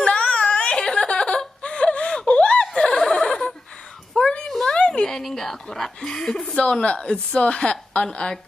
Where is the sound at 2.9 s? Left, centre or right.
Centre.